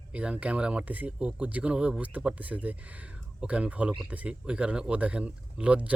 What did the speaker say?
এই যে আমি ক্যামেরা মারতেছি, ও যে কোনোভাবে বুঝতে পারতেছে যে ওকে আমি ফলো করতেছি, ওই কারণে ও দেখেন লজ্জা।